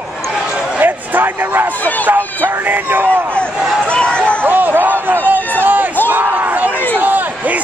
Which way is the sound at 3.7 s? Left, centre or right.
Centre.